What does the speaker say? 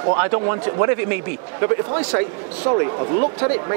Or I don't want to, whatever it may be. No, but if I say, sorry, I've looked at it,